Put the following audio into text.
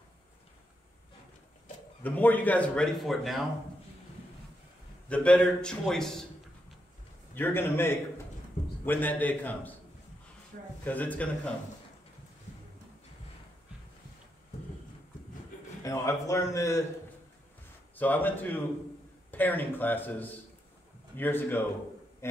The more you guys are ready for it now, the better choice you're going to make when that day comes. Because it's going to come. You know, I've learned so I went to parenting classes years ago.